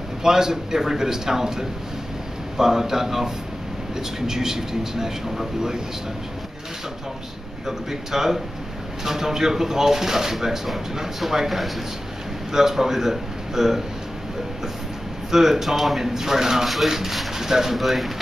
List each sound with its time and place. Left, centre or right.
0.2 s speech: centre
7.6 s speech: centre
15.3 s speech: centre
16.6 s speech: centre
17.4 s speech: centre